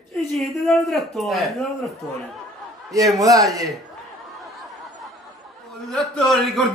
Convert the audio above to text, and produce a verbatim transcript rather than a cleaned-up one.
Sì, sì, ti do il trattore, Eh. ti do il trattore. Iemo, dai. Il trattore, ricordiamo.